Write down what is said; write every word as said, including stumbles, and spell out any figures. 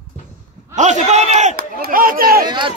Άντε, πάμε! Άντε!